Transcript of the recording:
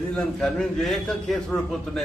వీళ్ళని కన్విన్స్ చేయక కేసులు ఓడిపోతున్నాయి.